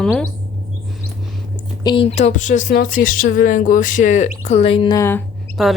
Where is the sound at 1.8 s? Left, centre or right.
Left.